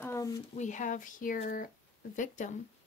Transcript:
We have here Victim.